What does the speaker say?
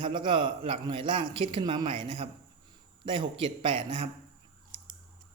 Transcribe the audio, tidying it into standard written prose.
ครับแล้วก็หลักหน่วยล่างคิดขึ้นมาใหม่นะครับ ได้678นะครับ